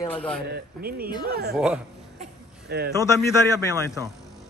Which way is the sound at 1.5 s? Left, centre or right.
Centre.